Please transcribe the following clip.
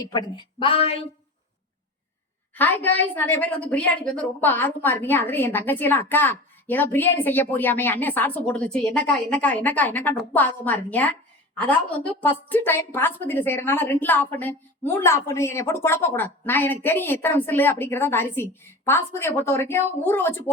பண்ணுங்க. பாய். Hi guys, நிறைய பேர் வந்து பிரியாணிக்கு வந்து ரொம்ப ஆர்வமா இருந்தீங்க. அதுல என் தங்கச்சியெல்லாம் அக்கா ஏதோ பிரியாணி செய்ய போறியாமே, அண்ணன் சாட்ஸ் போட்டுருந்துச்சு, என்னக்கா என்னக்கா என்னக்கா என்னக்கான்னு ரொம்ப ஆர்வமா இருந்தீங்க. அதாவது வந்து ஃபர்ஸ்ட் டைம் பாஸ்மதியில செய்யறதுனால 2ல ஆஃப் பண்ணு 3ல ஆஃப் பண்ணு என்னை போட்டு குழப்பக்கூடாது. நான் எனக்கு தெரியும் எத்தனை விசில் அப்படிங்கிறத. அந்த அரிசி பாஸ்மதியை பொறுத்த வரைக்கும் ஊற வச்சு.